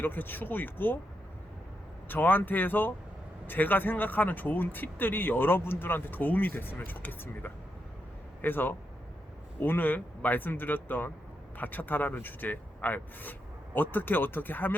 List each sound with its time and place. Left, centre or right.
0.0 s speech: left
2.0 s speech: left